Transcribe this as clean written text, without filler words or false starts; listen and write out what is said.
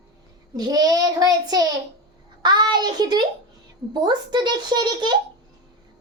ঢের হয়েছে, আয় দেখি তুই, বস তো দেখি এদিকে।